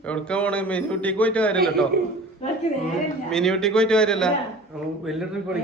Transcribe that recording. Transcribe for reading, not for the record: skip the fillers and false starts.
എവിടക്കാ പോണേ? മിനിയൂട്ടിക്ക് പോയിട്ട് കാര്യല്ല കേട്ടോ. മിനിയൂട്ടിക്ക് പോയിട്ട് കാര്യല്ല. വലിയ ട്രിപ്പ്.